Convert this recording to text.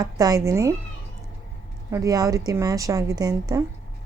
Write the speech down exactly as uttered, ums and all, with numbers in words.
ಹಾಕ್ತಾಯಿದ್ದೀನಿ. ನೋಡಿ ಯಾವ ರೀತಿ ಮ್ಯಾಶ್ ಆಗಿದೆ ಅಂತ.